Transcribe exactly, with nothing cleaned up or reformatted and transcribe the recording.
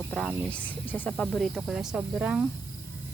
Promise. Isa sa paborito ko. Sobrang